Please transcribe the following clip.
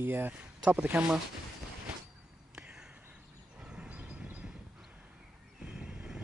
Top of the camera.